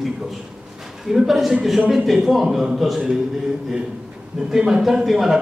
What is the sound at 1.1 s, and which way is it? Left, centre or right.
A man's voice, centre.